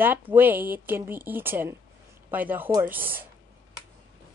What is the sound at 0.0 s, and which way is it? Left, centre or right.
A woman's voice, centre.